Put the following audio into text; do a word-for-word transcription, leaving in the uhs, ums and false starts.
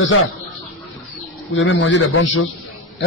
C'est ça. Vous aimez manger des bonnes choses.